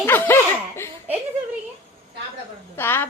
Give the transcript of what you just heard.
என்ன சொல்றீங்க?